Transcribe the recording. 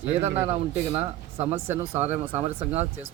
ఏదన్నా ఉంటే కన్నా సమస్యను సామరస్యంగా.